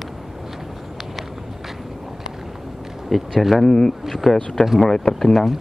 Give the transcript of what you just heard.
Jalan juga sudah mulai tergenang.